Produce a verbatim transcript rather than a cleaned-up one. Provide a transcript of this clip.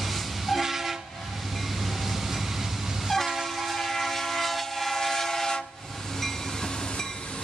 (no speech)